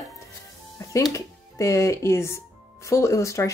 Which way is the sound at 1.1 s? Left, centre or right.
Centre.